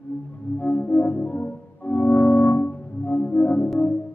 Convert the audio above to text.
(no speech)